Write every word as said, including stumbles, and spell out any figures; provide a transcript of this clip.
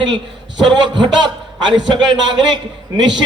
सर्व घटक आणि सगळे नागरिक निश्चित.